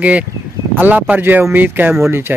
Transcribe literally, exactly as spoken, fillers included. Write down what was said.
अल्लाह पर जो है उम्मीद कायम होनी चाहिए।